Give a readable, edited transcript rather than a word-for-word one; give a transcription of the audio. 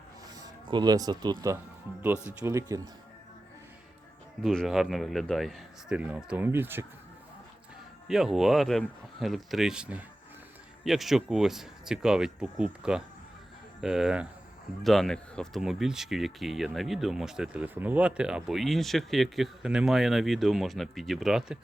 Колеса тут досить великі. Дуже гарно виглядає стильний автомобільчик. Ягуар електричний. Якщо когось цікавить покупка даних автомобільчиків, які є на відео, можете телефонувати, або інших, яких немає на відео, можна підібрати.